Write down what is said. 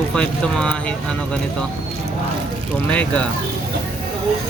2.5 to mga ano ganito. Omega.